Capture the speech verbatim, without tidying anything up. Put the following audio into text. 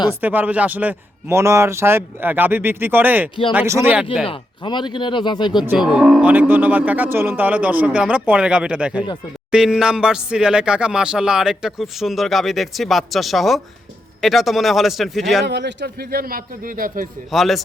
বুঝতে পারবে যে আসলে মনোয়ার সাহেব আহ, গাভী বিক্রি করে কি আমরা খামারি নাকি শুধু অ্যাড দেয়। কিনা খামারি কিনা এটা যাচাই করতে হবে। অনেক ধন্যবাদ কাকা। চলুন তাহলে দর্শকদের আমরা পরের গাভীটা দেখাই। ঠিক আছে। তিন নাম্বার সিরিয়ালে কাকা মাশাআল্লাহ আরেকটা খুব সুন্দর গাভী দেখছি বাচ্চা সহ। এটা তো মনে হয় হলস্টেইন ফ্রিজিয়ান। হলস্টার ফ্রিজিয়ান, মাত্র দুই দাঁত হয়েছে। হলস্টেইন।